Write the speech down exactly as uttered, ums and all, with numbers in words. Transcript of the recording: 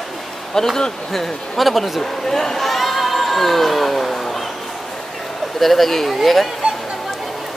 Pak Nuzul, mana Pak Nuzul? Uh, kita lihat lagi, ya kan?